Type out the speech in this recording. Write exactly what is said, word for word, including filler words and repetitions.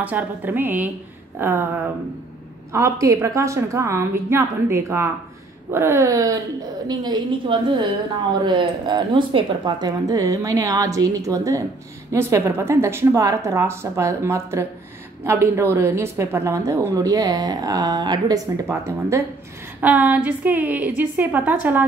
समाचार पत्र में आपके प्रकाशन का विज्ञापन देखा. ஒரு நீங்கள் இன்றைக்கி வந்து நான் ஒரு நியூஸ் பேப்பர் பார்த்தேன் வந்து. मैंने आज இன்னைக்கு வந்து நியூஸ் பேப்பர் பார்த்தேன். தக்ஷிண பாரத் ராஷ்டிர ப மத்ர அப்படின்ற ஒரு நியூஸ் பேப்பரில் வந்து உங்களுடைய அட்வர்டைஸ்மெண்ட் பார்த்தேன் வந்து. जिसके जिससे पता चला.